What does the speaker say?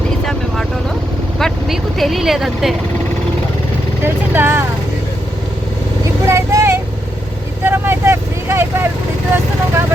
తీసాం మేము ఆటోలో, బట్ మీకు తెలియలేదు అంతే. తెలిసిందా? ఇప్పుడైతే ఇద్దరం అయితే ఫ్రీగా అయిపోయాం. ఇప్పుడు ఇద్దరు వస్తున్నాం కాబట్టి.